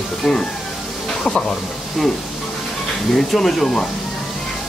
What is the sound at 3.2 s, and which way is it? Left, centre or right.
Speech, centre.